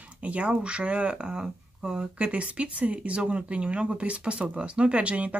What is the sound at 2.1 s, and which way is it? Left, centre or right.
Speech, right.